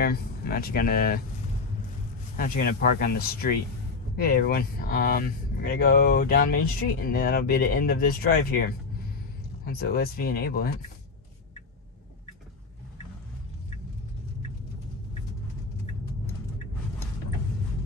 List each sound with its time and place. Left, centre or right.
0.0 s speech: left
2.3 s speech: left